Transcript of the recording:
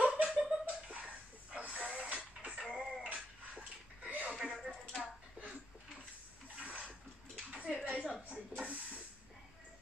Okay. Okay. Wait, where's obsidian?